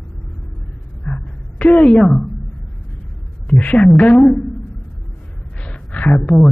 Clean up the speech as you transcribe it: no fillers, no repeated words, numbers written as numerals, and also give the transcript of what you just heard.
这样的善根还不。